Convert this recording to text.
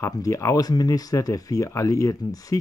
Haben die Außenminister der vier alliierten